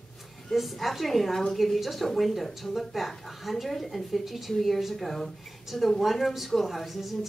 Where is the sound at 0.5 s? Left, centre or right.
Centre.